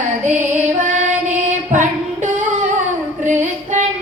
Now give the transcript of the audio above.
ദേവനെ പണ്ടു.